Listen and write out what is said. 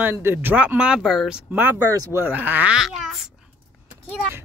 To drop my verse. My verse was hot.